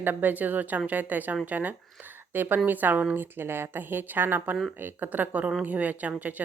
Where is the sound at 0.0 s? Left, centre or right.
Right.